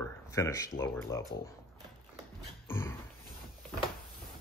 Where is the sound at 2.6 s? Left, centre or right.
Centre.